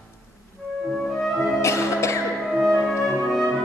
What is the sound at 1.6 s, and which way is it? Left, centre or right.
Music, left.